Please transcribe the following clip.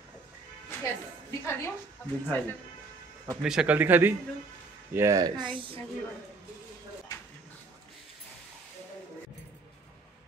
Yes, दिखा दिया. दिखा दी, अपनी शक्ल दिखा दी. यस. Hi everyone.